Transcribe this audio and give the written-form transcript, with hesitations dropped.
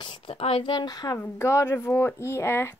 I then have Gardevoir EX.